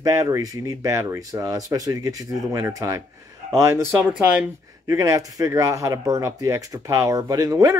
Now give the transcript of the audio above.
Batteries, you need batteries, especially to get you through the wintertime. In the summertime, you're going to have to figure out how to burn up the extra power. But in the winter